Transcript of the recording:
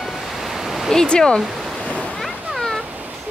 Идем.